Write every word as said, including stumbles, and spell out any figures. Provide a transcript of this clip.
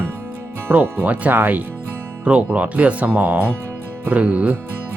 โรคหัวใจ โรคหลอดเลือดสมอง หรือ